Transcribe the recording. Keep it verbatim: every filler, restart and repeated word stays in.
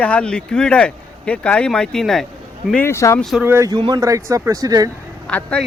हा लिक्विड आहे हे काही माहिती नाही. मी श्याम सुर्वे, ह्युमन राईट्सचा प्रेसिडेंट. आता.